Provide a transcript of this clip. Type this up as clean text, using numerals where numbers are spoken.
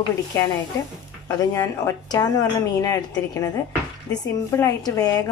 പിടിക്കാനായിട്ട്. അത് ഞാൻ ഒറ്റാന്ന് പറഞ്ഞ മീനാണ് എടുത്തിരിക്കുന്നത്. ഇത് സിമ്പിളായിട്ട് വേഗം.